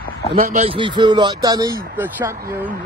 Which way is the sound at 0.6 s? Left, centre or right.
Centre.